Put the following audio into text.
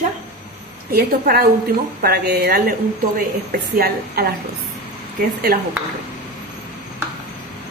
Y esto es para último, para que darle un toque especial al arroz, que es el ajo porro.